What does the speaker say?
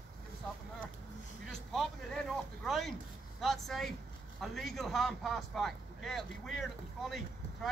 Give us that one there. You're just popping it in off the ground. That side, a legal hand pass back. Okay, it'll be weird, it'll be funny. Try.